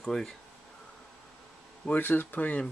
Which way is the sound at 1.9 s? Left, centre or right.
Left.